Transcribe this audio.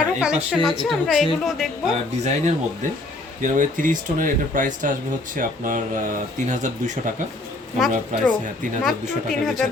আরো কালেকশন আছে, আমরা এগুলো দেখব। ডিজাইনের মধ্যে যেরকম 3 স্টোনের এটার প্রাইসটা আসবে হচ্ছে আপনার 3200 টাকা। আমরা প্রাইস, হ্যাঁ, 3200 টাকা।